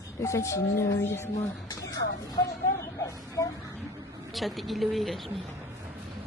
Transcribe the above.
Tulisan Cina je semua. Cantik gila weh kat sini.